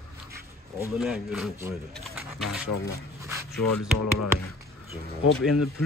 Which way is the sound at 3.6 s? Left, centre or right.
Left.